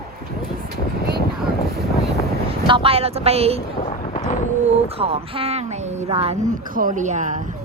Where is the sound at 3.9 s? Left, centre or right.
Left.